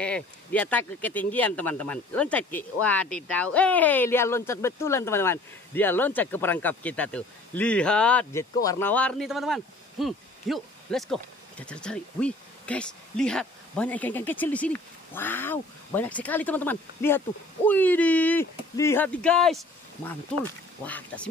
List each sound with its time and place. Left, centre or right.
0.0 s speech: centre